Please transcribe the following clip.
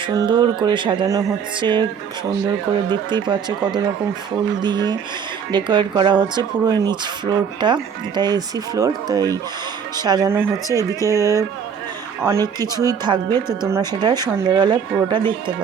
সুন্দর করে সাজানো হচ্ছে, সুন্দর করে দেখতেই পাচ্ছ কত রকম ফুল দিয়ে ডেকোরেট করা হচ্ছে পুরো এই নিচ ফ্লোরটা। এটা এসি ফ্লোর, তো এই সাজানো হচ্ছে। এদিকে অনেক কিছুই থাকবে, তো তোমরা সেটা সন্ধ্যাবেলা পুরোটা দেখতে পাবে।